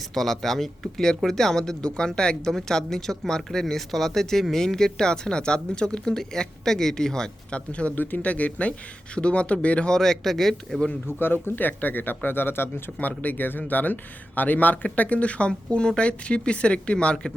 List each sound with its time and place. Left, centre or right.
0.1 s speech: centre
7.5 s speech: left
7.9 s speech: left
8.2 s speech: left
9.9 s speech: centre
11.0 s speech: left
13.0 s speech: left